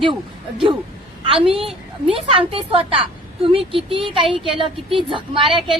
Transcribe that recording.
देऊ घेऊ आम्ही. मी सांगते स्वतः, तुम्ही किती काही केलं, किती झकमाऱ्या केल्या.